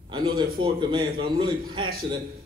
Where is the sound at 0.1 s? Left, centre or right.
Right.